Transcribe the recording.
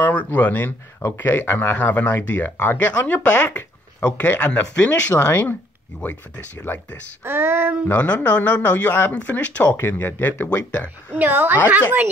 Are at running, okay, and I have an idea. I get on your back, okay, and the finish line. You wait for this, you like this. No, no, no, no, no, you haven't finished talking yet. You have to wait there. No, I can't run.